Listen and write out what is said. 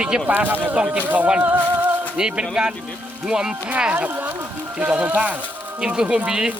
เก็บปลาครับต้องกินของกัน นี่เป็นการห่วมผ้าครับ กินของห่วมผ้า กินเพื่อห่วมบี